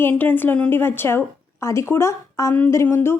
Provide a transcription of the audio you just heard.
ఎంట్రన్స్లో నుండి వచ్చావు, అది కూడా అందరి ముందు.